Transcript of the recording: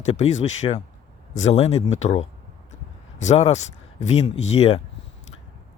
Прізвище Зелений Дмитро. Зараз він є.